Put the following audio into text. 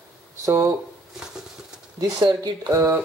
So this circuit